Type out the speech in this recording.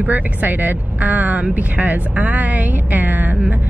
Super excited because I am